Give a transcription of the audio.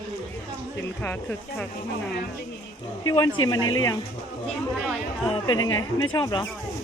สินค้าคึกคักมะนาว พี่อ้วนชิมอันนี้หรือยัง เออเป็นยังไง ไม่ชอบเหรอ?